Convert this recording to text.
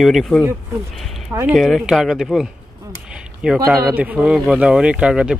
Full के अरे कागती full, यो कागती full, Godavari कागती।